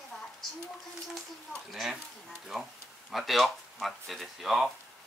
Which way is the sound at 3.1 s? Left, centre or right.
Centre.